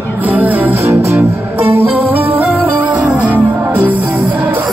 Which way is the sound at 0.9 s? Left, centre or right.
Right.